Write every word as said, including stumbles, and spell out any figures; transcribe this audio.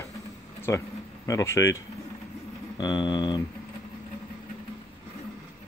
So, metal sheet. Um,